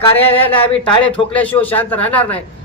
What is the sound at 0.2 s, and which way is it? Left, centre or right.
A man's voice, centre.